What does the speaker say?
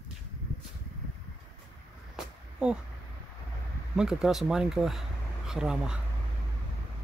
О, мы как раз у маленького храма.